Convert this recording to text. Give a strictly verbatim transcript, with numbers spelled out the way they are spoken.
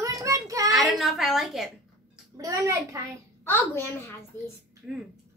Blue and red kind. I don't know if I like it. Blue and red kind. Oh, Grandma has these. Mm.